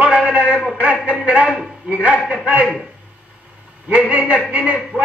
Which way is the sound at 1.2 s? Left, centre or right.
Right.